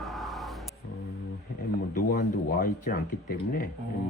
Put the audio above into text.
뭐 노안도 와 있지 않기 때문에.